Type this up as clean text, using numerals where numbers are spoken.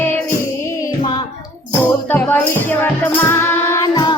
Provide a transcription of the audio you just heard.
દેવીમાં, ભૂત ભવિષ્ય વર્તમાન.